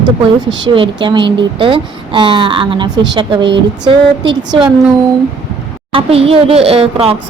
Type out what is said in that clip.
പോയി ഫിഷ് മേടിക്കാൻ വേണ്ടിയിട്ട്. അങ്ങനെ ഫിഷൊക്കെ മേടിച്ച് തിരിച്ചു വന്നു. അപ്പോൾ ഈ ഒരു ക്രോക്സ്.